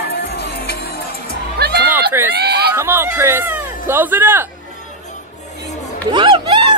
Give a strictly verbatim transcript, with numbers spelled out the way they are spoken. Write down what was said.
Come on, Chris. Come on, Chris. Close it up.